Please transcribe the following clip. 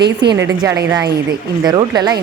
தேசிய நெடுஞ்சாலை தான் இது. இந்த ரோட்லலாம்.